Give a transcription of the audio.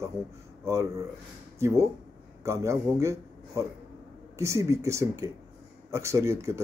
हूँ और कि वो कामयाब होंगे और किसी भी किस्म के अक्सरियत के।